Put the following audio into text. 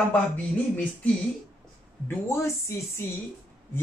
Tambah B ni mesti dua sisi.